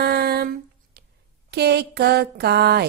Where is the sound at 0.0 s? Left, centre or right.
Right.